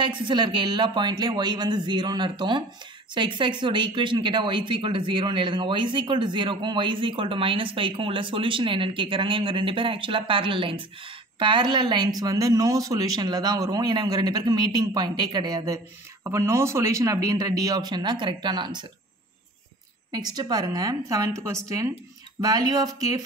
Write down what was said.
ஆக்சிஸில் இருக்க எல்லா பாயிண்ட்லேயும் ஒய் வந்து ஜீரோன்னு அர்த்தம். ஸோ எக்ஸ் ஆக்சிஸோட ஈக்குவேஷன் கேட்டால் Y equal to ஜீரோன்னு எழுதுங்க. Y equal to ஜீரோக்கும் Y equal to minus ஃபைவ்க்கும் உள்ள சொல்யூஷன் என்னன்னு கேட்குறாங்க. இவங்க ரெண்டு பேரும் ஆக்சுவலாக parallel lines. Parallel lines வந்து நோ சொல்யூஷனில் தான் வரும். ஏன்னா இவங்க ரெண்டு பேருக்கு மீட்டிங் பாயிண்ட்டே கிடையாது. அப்போ நோ சொல்யூஷன் அப்படின்ற டி ஆப்ஷன் தான் கரெக்டான ஆன்சர். நெக்ஸ்ட்டு பாருங்கள், seventh question, value of k.